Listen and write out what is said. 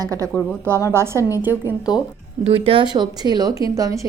কেনাকাটা করব। তো আমার বাসার নিচেও কিন্তু দুইটা শপ ছিল, কিন্তু আমি।